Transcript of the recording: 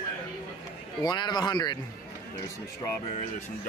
1 out of 100. There's some strawberry, there's some